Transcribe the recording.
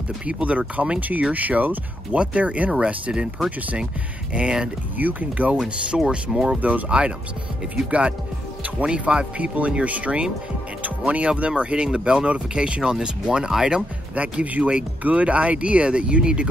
The people that are coming to your shows, what they're interested in purchasing, and you can go and source more of those items. If you've got 25 people in your stream and 20 of them are hitting the bell notification on this one item, that gives you a good idea that you need to go.